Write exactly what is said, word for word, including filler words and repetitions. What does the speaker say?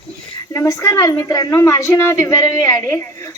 नमस्कार बालमित्रांनो, माझे नाव दिव्या रवी आडे.